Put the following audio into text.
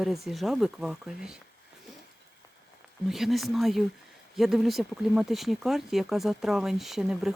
Березі жаби квакають. Ну, я не знаю. Я дивлюся по кліматичній карті, яка за травень ще не брехала.